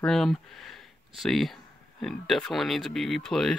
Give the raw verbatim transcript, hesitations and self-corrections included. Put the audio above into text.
Rim. See, it definitely needs to be replaced.